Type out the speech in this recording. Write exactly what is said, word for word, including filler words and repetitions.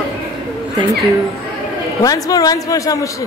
Thank you. Once more, once more, Samushi.